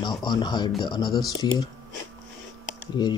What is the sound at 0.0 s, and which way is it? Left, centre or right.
Speech, centre.